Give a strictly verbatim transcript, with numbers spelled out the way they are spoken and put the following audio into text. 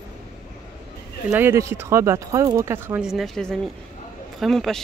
Et là, il y a des petites robes à trois euros quatre-vingt-dix-neuf, les amis. Vraiment pas cher.